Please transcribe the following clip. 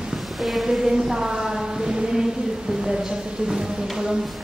E presenta degli elementi del XVII secolo.